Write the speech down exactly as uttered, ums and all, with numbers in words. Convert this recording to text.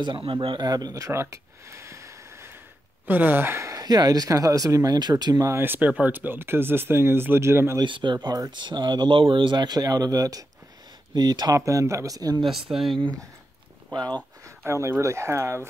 I don't remember. I have it in the truck. But uh, yeah, I just kinda thought this would be my intro to my spare parts build, 'cause this thing is legitimately spare parts. Uh, the lower is actually out of it. The top end that was in this thing, well, I only really have